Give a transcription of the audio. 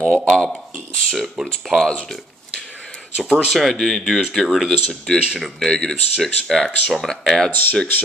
Opposite, but it's positive. So first thing I need to do is get rid of this addition of negative 6x. So I'm going to add 6x.